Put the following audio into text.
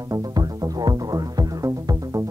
1, 2, 3, 4.